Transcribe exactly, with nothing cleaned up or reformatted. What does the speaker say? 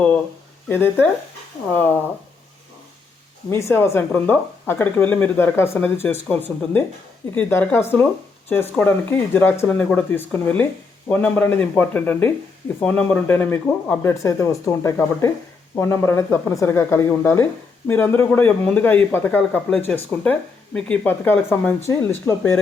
ఏదైతే ఆ, మీ సేవా సెంటర్ ఉందో అక్కడికి వెళ్ళి మీరు దరఖాస్తు అనేది చేసుకోవాల్సి ఉంటుంది. ఇక ఈ దరఖాస్తులు చేసుకోవడానికి ఈ జిరాక్స్లన్నీ కూడా తీసుకుని వెళ్ళి, ఫోన్ నెంబర్ అనేది ఇంపార్టెంట్ అండి. ఈ ఫోన్ నెంబర్ ఉంటేనే మీకు అప్డేట్స్ అయితే వస్తూ ఉంటాయి కాబట్టి ఫోన్ నెంబర్ అనేది తప్పనిసరిగా కలిగి ఉండాలి. మీరందరూ కూడా ముందుగా ఈ పథకాలకు అప్లై చేసుకుంటే మీకు ఈ పథకాలకు సంబంధించి లిస్టులో పేరు.